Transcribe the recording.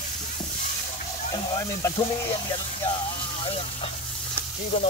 Em mi pathum hi an lian. Hi kono.